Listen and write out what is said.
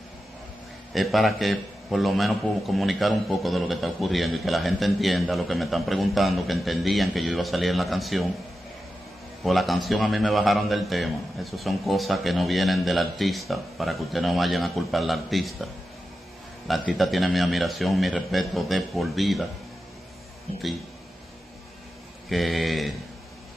Es para que por lo menos puedo comunicar un poco de lo que está ocurriendo y que la gente entienda lo que me están preguntando, que entendían que yo iba a salir en la canción. Por la canción a mí me bajaron del tema. Esas son cosas que no vienen del artista, para que ustedes no vayan a culpar al artista. El artista tiene mi admiración, mi respeto de por vida. Que